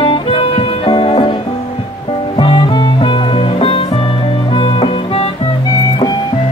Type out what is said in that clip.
(no speech)